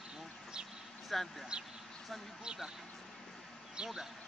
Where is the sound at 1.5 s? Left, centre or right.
Right.